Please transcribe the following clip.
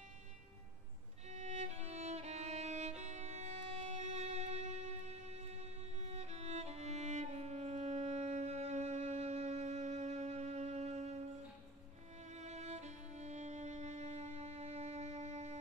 (no speech)